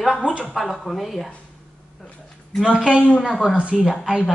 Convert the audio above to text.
Llevas muchos palos con ella. No es que hay una conocida, hay